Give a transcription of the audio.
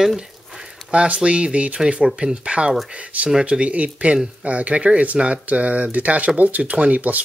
And lastly, the 24-pin power. Similar to the 8-pin connector, it's not detachable to 20 plus